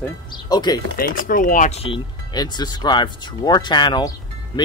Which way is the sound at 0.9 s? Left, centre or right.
Left.